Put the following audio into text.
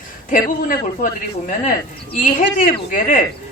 대부분의 골퍼들이 보면은 이 헤드의 무게를